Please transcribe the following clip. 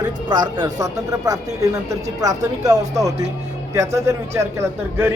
स्वातंत्र्य प्राप्तीनंतरची प्राथमिक अवस्था होती, त्याचा जर विचार केला तर गरीब.